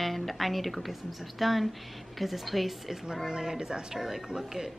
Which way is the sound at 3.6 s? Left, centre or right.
Right.